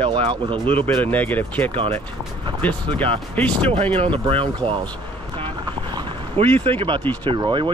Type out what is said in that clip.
Out with a little bit of negative kick on it. This is the guy. He's still hanging on the brown claws. What do you think about these two, Roy? What